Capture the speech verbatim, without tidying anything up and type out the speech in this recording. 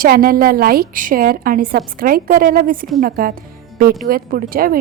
चॅनलला like, share आणि subscribe करायला विसरू नका. भेटूयात पुढच्या.